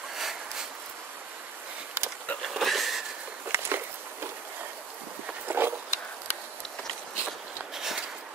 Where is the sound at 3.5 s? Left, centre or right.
Right.